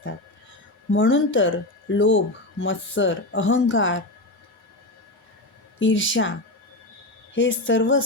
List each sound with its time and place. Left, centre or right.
0.9 s speech: left
5.8 s speech: left
7.3 s speech: left